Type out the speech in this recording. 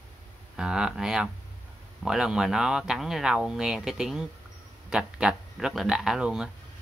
Đó, thấy không? Mỗi lần mà nó cắn cái rau nghe cái tiếng cạch cạch rất là đã luôn á.